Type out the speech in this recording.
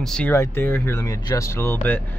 Can see right there, here, let me adjust it a little bit.